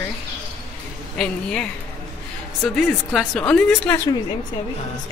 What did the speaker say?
And yeah, so this is classroom. Only this classroom is empty.